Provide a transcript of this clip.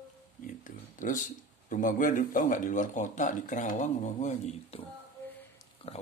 Gitu. Terus rumah gue tau nggak di luar kota, di Kerawang rumah gue gitu.